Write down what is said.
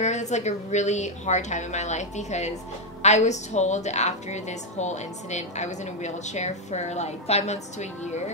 Remember, it's like a really hard time in my life because I was told after this whole incident, I was in a wheelchair for like 5 months to a year.